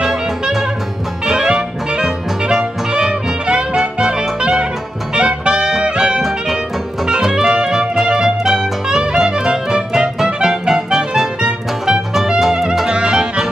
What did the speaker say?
(no speech)